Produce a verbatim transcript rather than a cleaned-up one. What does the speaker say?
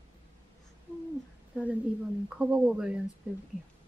다른 이번엔 커버곡을 연습해볼게요.